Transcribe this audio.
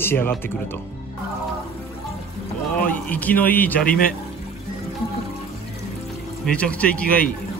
仕上がってくると。おー、生きのいい砂利目。めちゃくちゃ生きがいい。